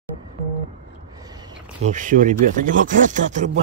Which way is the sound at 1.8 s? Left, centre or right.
Right.